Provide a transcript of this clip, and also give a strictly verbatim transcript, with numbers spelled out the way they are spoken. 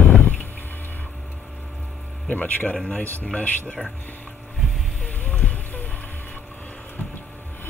Pretty much got a nice mesh there.